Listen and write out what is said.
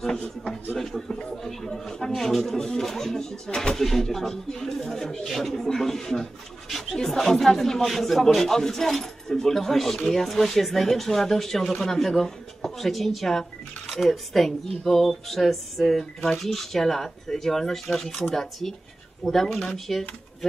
Prezes i pani dyrektor, poprosili o przecięcie szarki. Takie symboliczne. Jest to ostatni modlitwowy oddział. No właśnie, ja słuchajcie, z największą radością dokonam tego przecięcia wstęgi, bo przez 20 lat działalności naszej fundacji udało nam się